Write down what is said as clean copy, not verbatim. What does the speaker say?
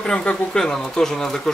Прям как у Canon, тоже надо.